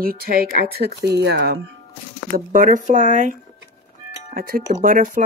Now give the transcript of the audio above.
I took the butterfly. I took the butterfly.